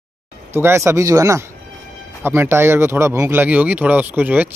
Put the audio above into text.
तो गाइस अभी जो है ना अपने टाइगर को थोड़ा भूख लगी होगी, थोड़ा उसको जो है।